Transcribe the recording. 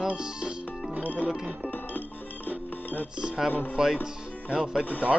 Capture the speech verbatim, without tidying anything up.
Else I'm overlooking? Let's have him fight. Hell, fight the dog.